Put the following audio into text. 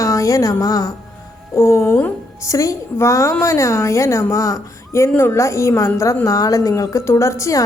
നമ, ഓം ശ്രീ വാമനായ നമ എന്നുള്ള ഈ മന്ത്രം നാളെ നിങ്ങൾക്ക് തുടർച്ചയായി.